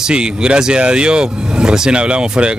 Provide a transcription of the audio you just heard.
Sí, gracias a Dios, recién hablamos fuera de